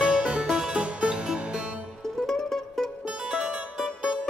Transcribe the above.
(no speech)